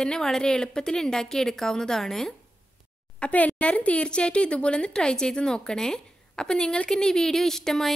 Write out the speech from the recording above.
തന്നെ വളരെ എളുപ്പത്തിൽ ഉണ്ടാക്കിയെടുക്കാവുന്നതാണ്. അപ്പോൾ എല്ലാവരും തീർച്ചയായിട്ടും ഇതുപോലെ ഒന്ന് ട്രൈ ചെയ്ത് നോക്കണേ. അപ്പോൾ നിങ്ങൾക്ക് ഈ വീഡിയോ ഇഷ്ടമായി.